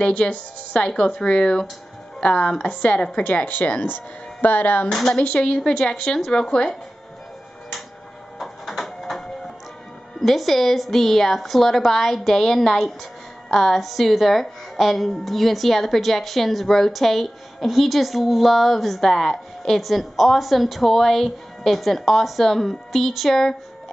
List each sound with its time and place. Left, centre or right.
0.0 s a woman's voice: left
3.8 s speech: left
4.8 s a woman's voice: centre
5.1 s a woman's voice: left
8.4 s printer: centre
10.2 s a woman's voice: centre